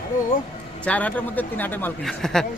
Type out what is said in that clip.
চার হাটের মধ্যে তিন হাটে মাল কিনছি।